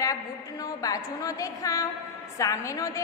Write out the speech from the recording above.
બૂટનો બાજુનો દેખાવ, સામેનો.